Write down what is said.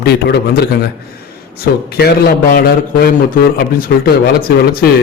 அப்டேட்டோட வந்திருக்காங்க. So Kerala border Coimbatore அப்படின்னு சொல்லிட்டு வளைச்சி வளைச்சி.